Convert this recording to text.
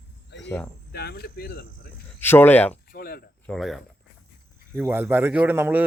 ഡാമിന്റെ പേര് തന്നെ സാറേ? ഷോളയാർ. ഷോളയാർ ഡാം. ഷോളയാർ. ഈ വാൽപ്പാറയ്ക്ക് കൂടെ നമ്മൾ.